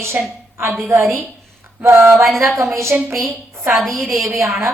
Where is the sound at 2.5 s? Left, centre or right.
Right.